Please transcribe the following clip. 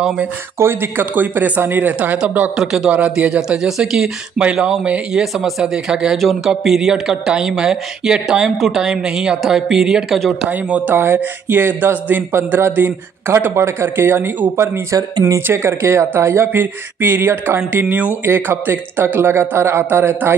में कोई दिक्कत कोई परेशानी रहता है तब डॉक्टर के द्वारा दिया जाता है। जैसे कि महिलाओं में ये समस्या देखा गया है, जो उनका पीरियड का टाइम है ये time to time नहीं आता है। पीरियड का जो टाइम होता है ये 10 दिन 15 दिन घट बढ़ करके यानी ऊपर नीचे नीचे करके आता है, या फिर पीरियड कंटिन्यू एक हफ्ते तक लगातार आता रहता है।